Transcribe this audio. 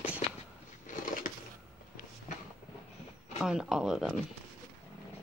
On all of them.